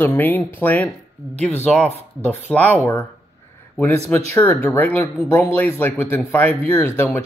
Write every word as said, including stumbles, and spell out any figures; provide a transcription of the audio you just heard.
The main plant gives off the flower. When it's matured, the regular bromeliads, like within five years, they'll mature.